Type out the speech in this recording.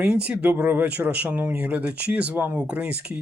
Українці, доброго вечора, шановні глядачі. З вами український